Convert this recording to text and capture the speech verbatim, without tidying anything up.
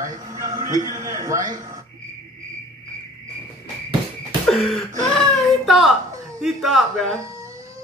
Right? We, right? He thought. He thought, bruh.